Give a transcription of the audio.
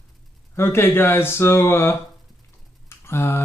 Okay guys, so